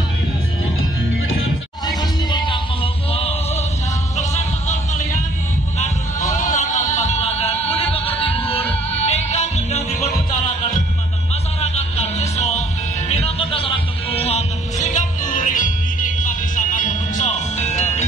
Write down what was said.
Gusti ingkang Maha Kuwasa. Leksan betul kalian ngandhut tuntunan lan patuladan budi pekerti luhur ingkang kedah dipun ucalaken dumateng masyarakat lan siswa minangka dasar ageng nuwuhaken sikap luhuring budi ing pagisangan manungsa.